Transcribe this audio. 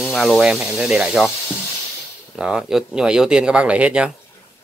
Alo em sẽ để lại cho. Đó, nhưng mà ưu tiên các bác lấy hết nhá.